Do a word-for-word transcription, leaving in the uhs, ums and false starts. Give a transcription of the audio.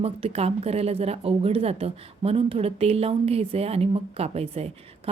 मग ते काम करायला जरा अवघड जातं, म्हणून थोडं तेल लावून घ्यायचं आहे आणि मग कापायचं आहे.